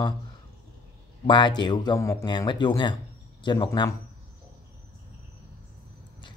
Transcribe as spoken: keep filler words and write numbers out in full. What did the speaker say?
ba triệu cho một ngàn mét vuông ha, trên một năm.